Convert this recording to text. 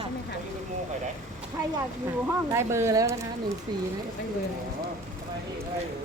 ใครอยากอยู่ห้อง ได้เบอร์แล้วนะคะ14นะได้เบอร์แล้ว